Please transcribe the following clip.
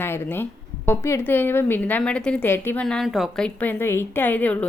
ആയിരുന്നേ. കോപ്പി എടുത്തു കഴിഞ്ഞപ്പോൾ ബിനിത മേഡത്തിന് 31 ആണ് ടോക്കൺ. ഇപ്പോൾ എന്തോ 8 ആയതേ ഉള്ളൂ.